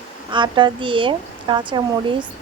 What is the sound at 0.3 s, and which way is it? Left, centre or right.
Speech, centre.